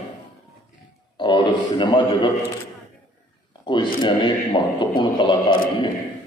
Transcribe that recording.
और सिनेमा जगत को इसने अनेक महत्वपूर्ण कलाकार दिए हैं।